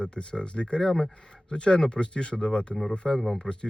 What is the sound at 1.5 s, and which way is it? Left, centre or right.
Speech, left.